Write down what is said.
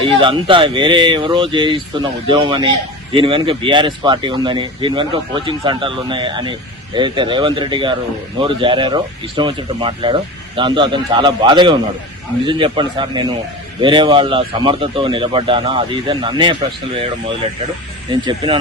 ఇదంతా వేరే ఎవరో చేయిస్తున్న ఉద్యమం అని, దీని వెనుక బీఆర్ఎస్ పార్టీ ఉందని, దీని వెనుక కోచింగ్ సెంటర్లు ఉన్నాయి అని ఏదైతే రేవంత్ రెడ్డి గారు నోరు జారారో, ఇష్టం వచ్చినట్టు మాట్లాడారో, దాంతో అతను చాలా బాధగా ఉన్నాడు. నిజం చెప్పండి సార్, నేను వేరే వాళ్ళ సమర్థతతో నిలబడ్డానా అది ఇదని నన్నే ప్రశ్నలు వేయడం మొదలెట్టాడు. నేను చెప్పిన.